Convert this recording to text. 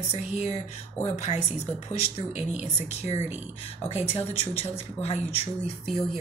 Here or a Pisces, but push through any insecurity. Okay, tell the truth. Tell these people how you truly feel here.